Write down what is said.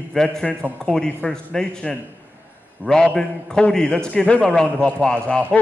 Veteran from Cote First Nation, Robin Cote. Let's give him a round of applause.